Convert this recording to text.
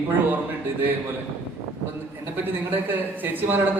ഇപ്പോഴും ഓർമ്മയുണ്ട് ഇതേപോലെ. അപ്പം എന്നെപ്പറ്റി നിങ്ങളുടെയൊക്കെ ചേച്ചിമാരോടൊക്കെ.